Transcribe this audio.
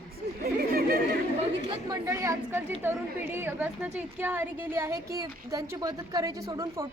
बघितलं मंडळी, आजकालची तरुण पिढी व्यसनाच्या इतकी आहारी गेली आहे की त्यांची मदत करायची सोडून फोटो.